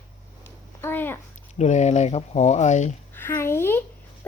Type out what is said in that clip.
อะไรอ่ะ ดูแลอะไรครับหอไอ ไห